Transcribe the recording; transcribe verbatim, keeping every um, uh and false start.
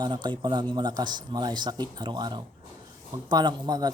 Sana kayo palagi malakas at malayo sakit araw-araw. Magpalang umaga.